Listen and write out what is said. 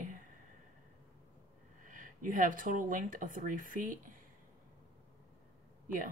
You have total length of 3 feet. Yeah.